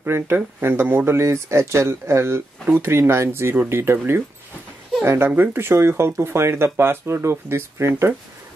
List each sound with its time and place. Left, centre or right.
0.0 s speech: right